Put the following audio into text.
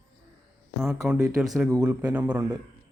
ആ account ഡീറ്റെയിൽസിൽ Google പേ നമ്പറുണ്ട്.